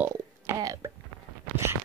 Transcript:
App.